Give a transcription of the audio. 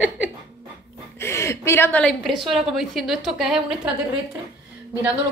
Mirando a la impresora como diciendo esto que es un extraterrestre. Mirándolo.